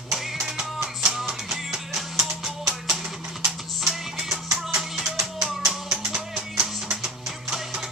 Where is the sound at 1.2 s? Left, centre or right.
Centre.